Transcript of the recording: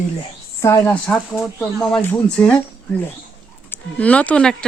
China শাক তোর মামাই বুনছে। নতুন একটা।